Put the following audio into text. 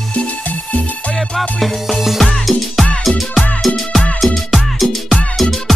Oye, papi.